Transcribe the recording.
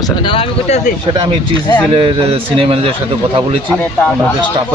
সেটা আমি টিসিসিএল এর সিনিয়র ম্যানেজারের সাথে কথা বলেছি, ওনাদের স্টাফ।